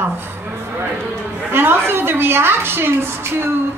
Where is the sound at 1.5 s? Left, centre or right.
Right.